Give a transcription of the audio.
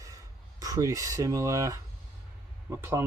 Pretty similar. My plan.